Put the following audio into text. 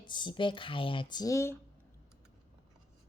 집에 가야지.